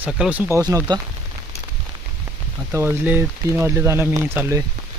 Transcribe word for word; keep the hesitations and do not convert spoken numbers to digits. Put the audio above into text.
सकाळपासून पाऊस नव्हता, आता वाजले तीन वाजले जाणं मी चाललो आहे.